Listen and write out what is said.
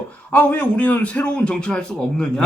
아, 왜 우리는 새로운 정치를 할 수가 없느냐?